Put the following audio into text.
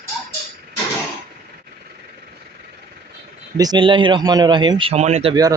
বিসমিল্লাহির রহমানির রহিম। সম্মানিত ভিউয়ার,